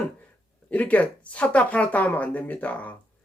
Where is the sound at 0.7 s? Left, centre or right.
Left.